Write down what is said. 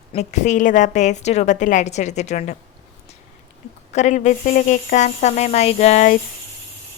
മിക്സിയിൽ ഇതാ പേസ്റ്റ് രൂപത്തിൽ അടിച്ചെടുത്തിട്ടുണ്ട്. കുക്കറിൽ വിസിൽ കേൾക്കാൻ സമയമായി ഗൈസ്.